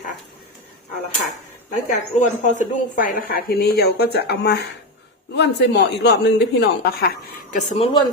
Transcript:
ค่ะ เอาละค่ะ หลังจากรวนพอสะดุ้งไฟแล้วค่ะ ทีนี้เราก็จะเอามา ร่วนใส่หม้ออีกรอบนึงด้วยพี่น้องละค่ะก็สมมติร่วน